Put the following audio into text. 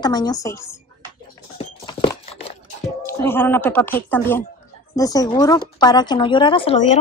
Tamaño 6. Le dejaron a Peppa Pig también. De seguro, para que no llorara, se lo dieron.